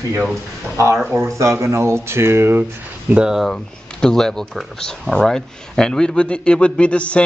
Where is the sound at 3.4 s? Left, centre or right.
Centre.